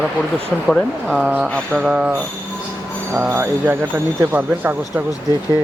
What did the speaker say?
পরিদর্শন করেন, আপনারা এই জায়গাটা নিতে পারবেন কাগজ টাগজ দেখে।